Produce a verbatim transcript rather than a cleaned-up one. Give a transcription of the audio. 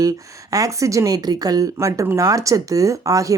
ஆக்சிஜனேற்றிகள் மற்றும் நார்ச்சத்து ஆகிய.